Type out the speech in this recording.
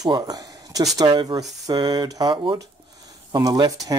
What, just over a third heartwood on the left hand.